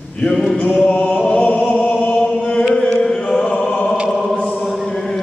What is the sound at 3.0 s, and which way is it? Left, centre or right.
Music, centre.